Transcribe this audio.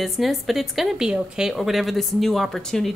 Business, but it's going to be okay, or whatever this new opportunity.